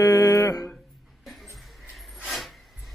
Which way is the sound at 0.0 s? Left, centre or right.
Left.